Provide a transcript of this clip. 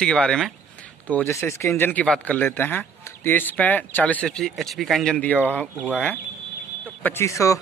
के बारे में। तो जैसे इसके इंजन की बात कर लेते हैं तो इसमें 40 HP का इंजन दिया हुआ है। तो 2500।